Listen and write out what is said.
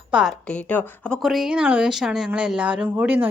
Party കേട്ടോ. അപ്പോൾ കുറേ നാൾ ശേഷമാണ് ഞങ്ങളെല്ലാവരും കൂടി ഒന്ന്.